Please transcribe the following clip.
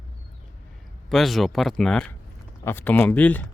Peugeot Partner. Автомобіль.